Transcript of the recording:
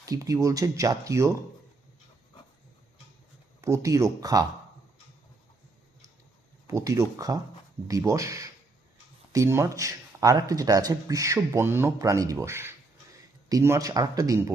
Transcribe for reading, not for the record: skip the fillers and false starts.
কি কি বলছে? জাতীয় প্রতিরক্ষা দিবস 3 মার্চ। আর একটা যেটা আছে বিশ্ব বন্য প্রাণী দিবস 3 মার্চ। আর একটা দিন।